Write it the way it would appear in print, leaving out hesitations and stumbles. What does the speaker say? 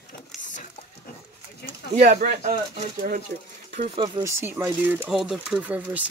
Yeah, Brent, Hunter. Proof of receipt, my dude. Hold the proof of receipt.